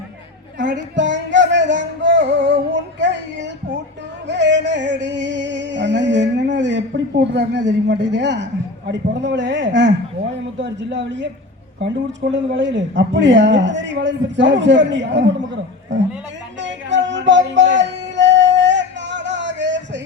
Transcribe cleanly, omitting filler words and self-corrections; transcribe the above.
அடி தங்கமே தங்கோ உன் கையில் பூட்டு வேணடி. ஆனா என்னன்னா அது எப்படி போட்டுறாருன்னு தெரிய மாட்டேங்குதே. அடி பிறந்தவளே, கோயம்புத்தூர் ஜில்லாவிலேயே கண்டுபிடிச்சு கொண்டு வந்து வளையல். அப்படியா? என்ன தெரியும் வளையல் பத்தி? சரி, சரி. நீ அதை போட்டு மக்கறோம். திண்டுக்கல் பம்பாயிலே நாடாக.